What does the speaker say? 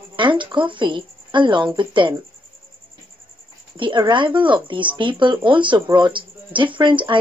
and coffee along with them. The arrival of these people also brought different